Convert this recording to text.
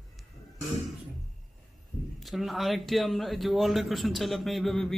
চলুন আরেকটি আমরা এই যে ওয়াল ডেকোরেশন চাইলে আপনি এইভাবে।